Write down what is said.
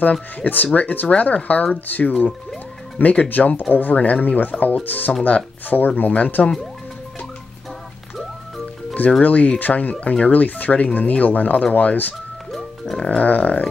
Of them. It's rather hard to make a jump over an enemy without some of that forward momentum, because you're really trying, I mean, you're really threading the needle then otherwise.